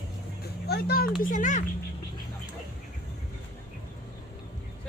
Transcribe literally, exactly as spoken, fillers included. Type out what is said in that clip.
O ito, umpisa na.